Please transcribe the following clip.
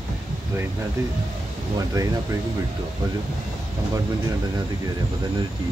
Train അപ്പോഴേക്കും വിട്ടു. അപ്പോൾ ഒരു കമ്പാർട്ട്മെൻറ്റ് കണ്ടതിനകത്ത് കയറി. അപ്പോൾ തന്നെ ഒരു